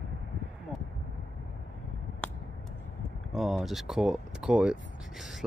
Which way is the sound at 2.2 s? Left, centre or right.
Centre.